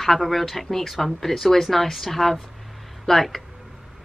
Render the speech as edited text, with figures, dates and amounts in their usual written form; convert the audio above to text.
Have a Real Techniques one, but it's always nice to have like